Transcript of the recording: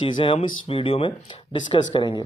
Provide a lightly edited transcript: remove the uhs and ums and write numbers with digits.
चीज़ें हम इस वीडियो में डिस्कस करेंगे।